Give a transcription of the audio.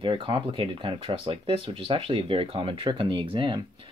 Very complicated kind of truss like this, which is actually a very common trick on the exam.